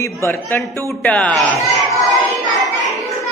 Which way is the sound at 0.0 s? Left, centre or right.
Left.